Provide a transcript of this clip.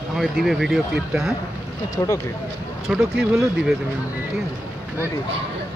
আমাকে দিবে ভিডিও ক্লিপটা। হ্যাঁ, ছোট ক্লিপ, ছোট ক্লিপ হলেও দিবে তুমি আমাকে, ঠিক আছে? বলি।